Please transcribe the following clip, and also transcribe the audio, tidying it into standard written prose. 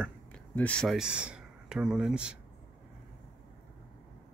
This size tourmalines.